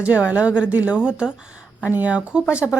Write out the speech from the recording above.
जेवायला वगैरे दिलं होतं आणि खूप अशा.